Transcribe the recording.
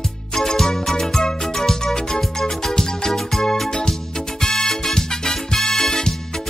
(no speech)